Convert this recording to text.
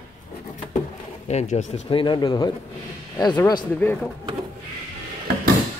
And just as clean under the hood as the rest of the vehicle.